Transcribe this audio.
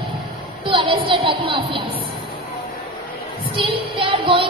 To arrest the drug mafias. Still, they are going.